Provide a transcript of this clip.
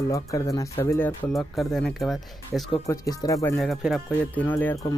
Lock कर देना है। सभी लेयर को लॉक कर देने के बाद इसको कुछ इस तरह बन जाएगा। फिर आपको ये तीनों लेयर को